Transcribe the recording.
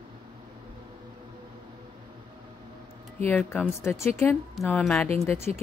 Here comes the chicken. Now I'm adding the chicken.